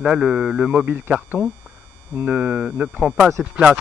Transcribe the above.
Là, le mobile carton ne prend pas assez de place.